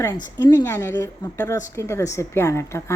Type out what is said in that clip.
Friends, ഇന്ന് ഞാനൊരു മുട്ട റോസ്റ്റിന്റെ റെസിപ്പിയാണ് കേട്ടോ.